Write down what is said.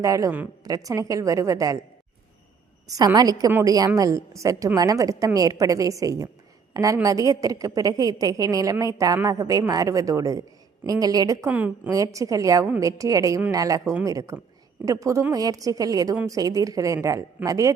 இருந்தாலும் பிரச்சனைகள் வருவதால் சமாளிக்க முடியாமல் சற்று மன வருத்தம் ஏற்படவே செய்யும். ஆனால் மதியத்திற்கு பிறகு இத்தகைய நிலைமை தாமாகவே மாறுவதோடு நீங்கள் எடுக்கும் முயற்சிகள் யாவும் வெற்றியடையும் நாளாகவும் இருக்கும். இன்று புது முயற்சிகள் எதுவும் செய்தீர்கள் என்றால் மதிய